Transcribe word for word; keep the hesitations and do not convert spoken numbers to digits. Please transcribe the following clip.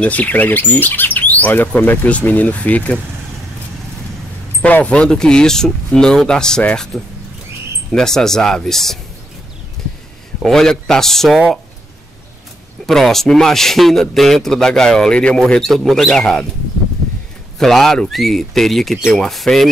Nesse prédio aqui, olha como é que os meninos ficam, provando que isso não dá certo nessas aves. Olha que tá só próximo, imagina dentro da gaiola, iria morrer todo mundo agarrado. Claro que teria que ter uma fêmea.